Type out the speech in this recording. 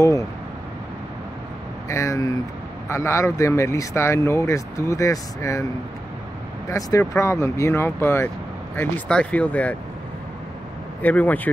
And a lot of them, at least I noticed, do this, and that's their problem, you know, but at least I feel that everyone should.